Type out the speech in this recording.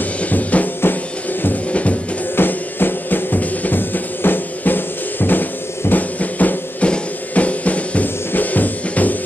(no speech)